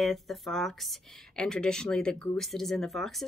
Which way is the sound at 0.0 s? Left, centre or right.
Centre.